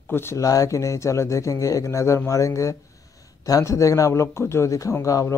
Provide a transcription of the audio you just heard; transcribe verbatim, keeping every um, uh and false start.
कुछ लाया कि नहीं। चलो देखेंगे, एक नज़र मारेंगे, ध्यान से देखना आप लोग को जो दिखाऊंगा आप लोग।